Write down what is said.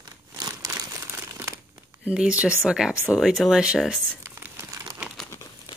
And these just look absolutely delicious.